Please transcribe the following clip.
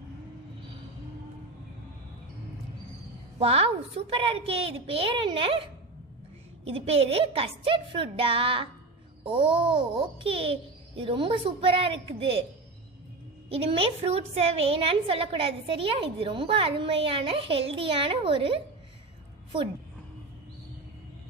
Wow, சூப்பரா இருக்கே. இது பேர் என்ன? இது பேரு கஸ்டர்ட் ஃப்ரூட்டா? ஓ ஓகே, இது ரொம்ப சூப்பரா இருக்குது. இதுமே ஃப்ரூட்ஸை வேணான்னு சொல்லக்கூடாது, சரியா? இது ரொம்ப அருமையான ஹெல்தியான ஒரு ஃபுட்.